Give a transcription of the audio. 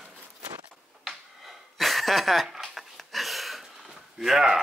Yeah.